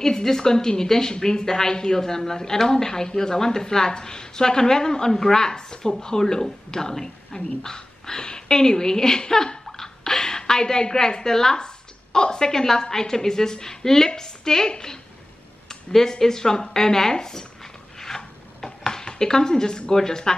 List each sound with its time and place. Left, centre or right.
0.0 s a woman's voice: centre
17.9 s a sound: centre
19.9 s a woman's voice: centre